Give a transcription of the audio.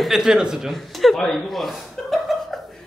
빼빼로 수준. 아, 이거 봐.